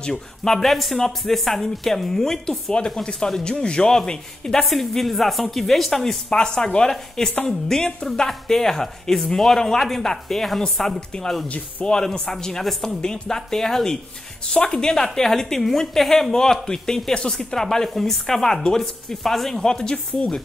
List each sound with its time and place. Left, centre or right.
0.4 s speech: centre
2.7 s speech: left
4.6 s a woman's voice: centre
6.3 s speech: centre
11.8 s a woman's voice: centre
19.6 s speech: centre